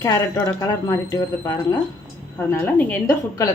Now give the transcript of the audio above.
கேரட்டோட colour மாறிட்டு வருது பாருங்கள். அதனால் நீங்கள் எந்த ஃபுட் கலர்